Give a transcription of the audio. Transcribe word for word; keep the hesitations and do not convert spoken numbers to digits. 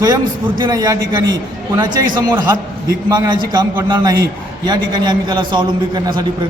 स्वयंस्फूर्तीनं या ठिकाणी कोणाच्याही समोर हात भीक मागण्याचे काम करणार नाही. या ठिकाणी आम्ही त्याला स्वावलंबी करण्यासाठी प्रयत्न.